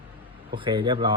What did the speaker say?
โอเคเรียบร้อย